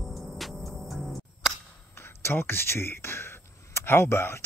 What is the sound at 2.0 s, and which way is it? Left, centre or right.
Speech, left.